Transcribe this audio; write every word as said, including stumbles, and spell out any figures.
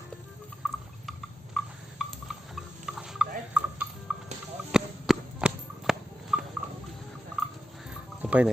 จะไปไหน